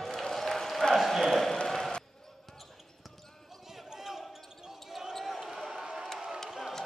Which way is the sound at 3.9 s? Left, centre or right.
Centre.